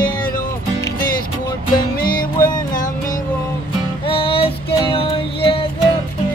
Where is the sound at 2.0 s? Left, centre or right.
Left.